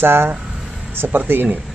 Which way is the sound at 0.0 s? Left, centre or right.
Right.